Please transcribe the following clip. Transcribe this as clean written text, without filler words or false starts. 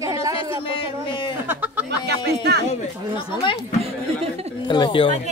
No sé si me Eligió.